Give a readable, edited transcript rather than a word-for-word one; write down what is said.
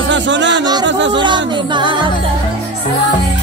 Sazonando, está sazonando.